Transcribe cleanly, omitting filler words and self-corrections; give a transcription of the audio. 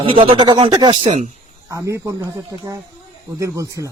আপনি কত টাকা কন্ট্রাক্টে আসছেন? আমি 15,000 টাকা ওদের বলছিলাম।